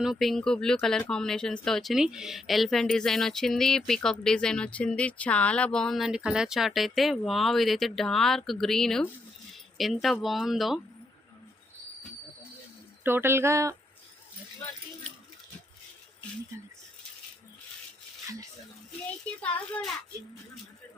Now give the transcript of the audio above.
Pink, blue colour combinations తో వచ్చింది. Elephant design వచ్చింది, పీకాక్ డిజైన్ వచ్చింది. చాలా బాగుందండి కలర్ చార్ట్ అయితే. వావ్, ఇదైతే డార్క్ గ్రీన్, ఎంత బాగుందో. టోటల్గా ఎన్ని కలర్స్?